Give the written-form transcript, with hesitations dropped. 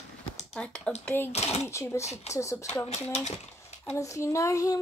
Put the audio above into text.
Like a big YouTuber to subscribe to me. And if you know him,